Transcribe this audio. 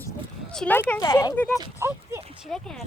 Bakın Çilek de şimdi de çilek.